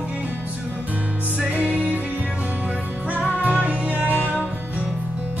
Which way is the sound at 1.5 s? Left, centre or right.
Right.